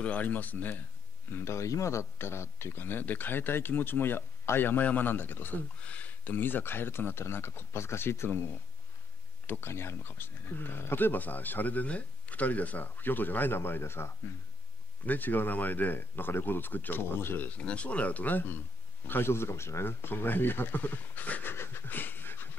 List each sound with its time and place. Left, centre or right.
0.0 s speech: centre
1.3 s speech: left
9.5 s speech: left